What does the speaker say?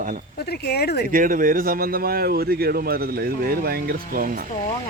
ഒത്തിരി കേട് വരും. കേട് വേര് സംബന്ധമായ ഒരു കേടും വരത്തില്ല. ഇത് വേര് ഭയങ്കര സ്ട്രോങ് ആണ്. സ്ട്രോങ്.